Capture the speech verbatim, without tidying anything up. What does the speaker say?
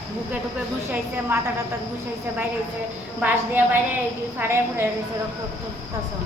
বুকে টুকে ঘুষাইছে, মাথা টাথা ঘুষাইছে, বাইরে বাঁশ দিয়া বাইরে ফাড়ে ফুড়ে রয়েছে, রক্ত রক্ত।